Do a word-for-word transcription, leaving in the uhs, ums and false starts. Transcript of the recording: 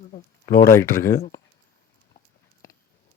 Load ஆகிட்டு இருக்கு.